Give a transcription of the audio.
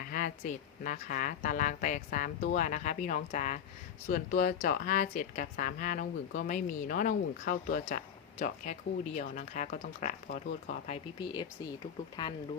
57 นะคะ ตารางแตก 3 ตัวนะคะ พี่น้องจ๋าส่วนตัวเจาะ 57 กับ 35 น้องหวึงก็ไม่มีเนาะน้องหวึงเข้าตัวจะเจาะแค่คู่เดียวนะคะ ก็ต้องกราบขอโทษขออภัยพี่ๆ FC ทุกๆท่านด้วย